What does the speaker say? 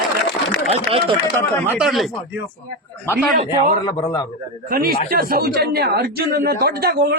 ಆಯ್ತು ಆಯ್ತು, ಮಾತಾಡ್ತಾರೆ, ಮಾತಾಡ್ಲಿ, ಮಾತಾಡ್ಲಿ. ಅವರೆಲ್ಲ ಬರಲ್ಲ ಅವರು. ಕನಿಷ್ಠ ಸೌಜನ್ಯ ಅರ್ಜುನನ ದೊಡ್ಡದಾಗಿ.